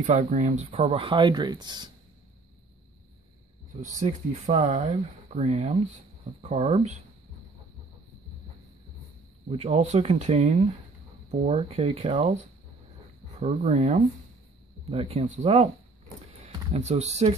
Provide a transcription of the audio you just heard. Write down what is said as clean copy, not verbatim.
5 grams of carbohydrates. So 65 grams of carbs, which also contain 4 kcals per gram. That cancels out. And so 6.